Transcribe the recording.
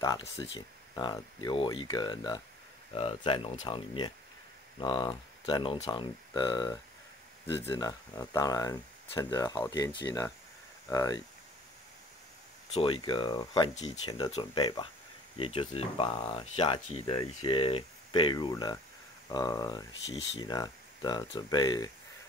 大的事情啊，留我一个人呢，在农场里面。那在农场的日子呢，当然趁着好天气呢，做一个换季前的准备吧，也就是把夏季的一些被褥呢，洗洗呢的准备。